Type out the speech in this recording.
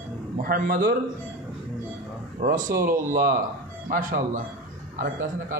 মুহাম্মাদুর রাসূলুল্লাহ। মাশাআল্লাহ। আরেকটা আছে না?